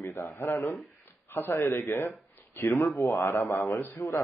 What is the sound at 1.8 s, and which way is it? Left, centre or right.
Speech, left.